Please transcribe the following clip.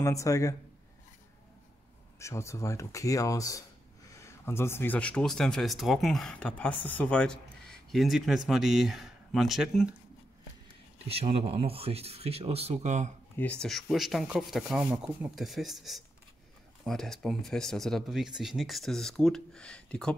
Anzeige. Schaut soweit okay aus. Ansonsten, wie gesagt, Stoßdämpfer ist trocken, da passt es soweit. Hier sieht man jetzt mal die Manschetten. Die schauen aber auch noch recht frisch aus sogar. Hier ist der Spurstangenkopf, da kann man mal gucken, ob der fest ist. Oh, der ist bombenfest, also da bewegt sich nichts, das ist gut. Die